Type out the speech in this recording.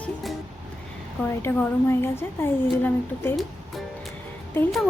কড়াইটা গরম হয়ে গেছে, তাই দিয়ে দিলাম একটু তেল। তেলটা।